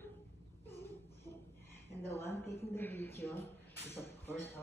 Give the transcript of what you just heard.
And the one taking the video is, of course,